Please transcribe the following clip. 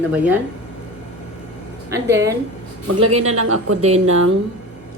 Na ba yan? And then, maglagay na lang ako din ng